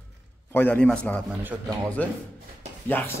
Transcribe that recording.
Foydali maslahat mana shu yerdan hozir. Yaxshi.